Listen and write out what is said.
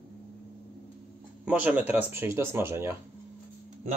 Możemy teraz przejść do smażenia. Na